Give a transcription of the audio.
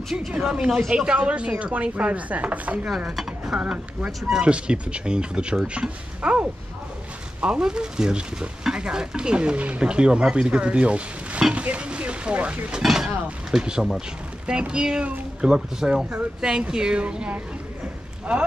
I mean, I $8.25. You got a cut on, watch your belly. Just keep the change for the church. Oh, all of it? Yeah, just keep it. I got it. Thank you. Thank you. I'm happy to get the deals. Get in here for. Oh. Thank you so much. Thank you. Good luck with the sale. Thank you.